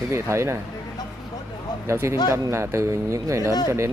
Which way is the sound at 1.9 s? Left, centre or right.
Right.